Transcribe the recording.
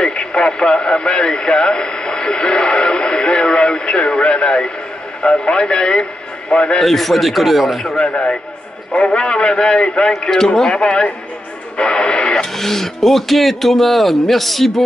6 Papa America 002 René. And my name Il faut un décodeur là. René. Au revoir René, thank you. Thomas. Bye bye. Ok Thomas, merci beaucoup.